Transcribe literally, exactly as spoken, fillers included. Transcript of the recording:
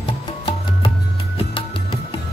(no speech)